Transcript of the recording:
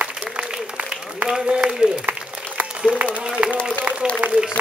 Marije. Zonder haar zou het ook allemaal niks.